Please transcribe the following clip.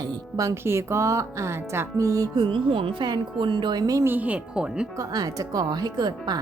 บางทีก็อาจจะมีหึงหวงแฟนคุณโดยไม่มีเหตุผล ก็อาจจะก่อให้เกิดปาก